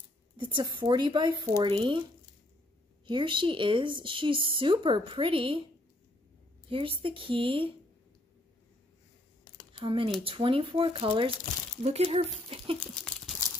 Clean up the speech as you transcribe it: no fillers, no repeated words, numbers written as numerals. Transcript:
It's a 40 by 40. Here she is. She's super pretty. Here's the key. How many? 24 colors. Look at her face.